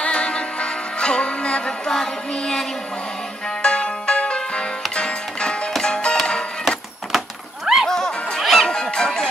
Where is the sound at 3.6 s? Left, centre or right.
Left.